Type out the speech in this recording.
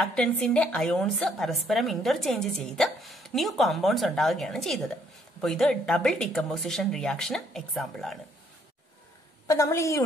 റിയാക്ടൻസിന്റെ ions പരസ്പരം interchange ചെയ്ത് new compounds ഉണ്ടാവുകയാണ് ചെയ്തത്. അപ്പോൾ ഇത് ഡബിൾ ഡീകമ്പോസിഷൻ റിയാക്ഷന് എക്സാമ്പിൾ ആണ്. അപ്പൊ നമ്മൾ ഈ